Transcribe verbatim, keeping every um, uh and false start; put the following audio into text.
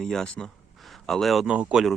Ясно. Але одного кольору.